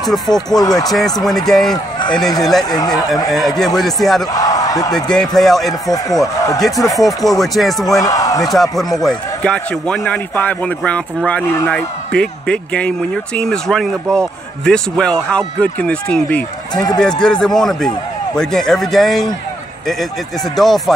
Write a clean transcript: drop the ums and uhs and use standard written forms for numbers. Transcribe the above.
To the fourth quarter with a chance to win the game, and then and again, we'll just see how the game play out in the fourth quarter. But get to the fourth quarter with a chance to win it, and then try to put them away. Gotcha. 195 on the ground from Rodney tonight. Big, big game. When your team is running the ball this well, how good can this team be? Team can be as good as they want to be. But again, every game, it's a dogfight.